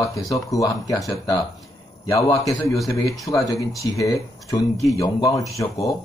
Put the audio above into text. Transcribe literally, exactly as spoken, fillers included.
여호와께서 그와 함께 하셨다. 여호와께서 요셉에게 추가적인 지혜, 존귀, 영광을 주셨고.